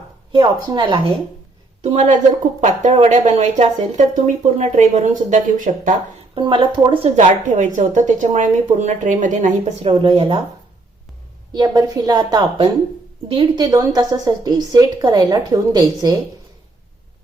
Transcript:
हे ऑप्शनल आहे. तुम्हाला जर खूप पातळ वड्या बनवायच्या असेल तर तुम्ही पूर्ण ट्रे भरून सुद्धा घेऊ शकता, पण मला थोडंसं जाड ठेवायचं होतं, त्याच्यामुळे मी पूर्ण ट्रेमध्ये नाही पसरवलं याला. या बर्फीला आता आपण 1.5 ते 2 तासासाठी सेट करायला ठेवून द्यायचे.